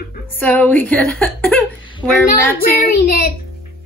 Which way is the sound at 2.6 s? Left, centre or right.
Left.